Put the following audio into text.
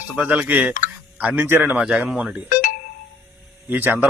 ప్రజలకి అందించారండి మా జగన్మోహన్ రెడ్డి. ఈ చంద్ర.